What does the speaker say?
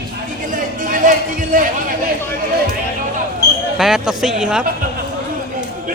8-4ครับ